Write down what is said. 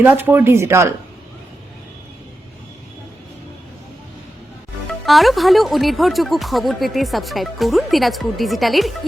Dinajpur digital. আরও ভালো ও নির্ভরযোগ্য খবর পেতে সাবস্ক্রাইব করুন দিনাজপুর ডিজিটালের।